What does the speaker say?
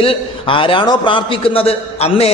ആരാണോ പ്രാർത്ഥിക്കുന്നത് അന്നേ.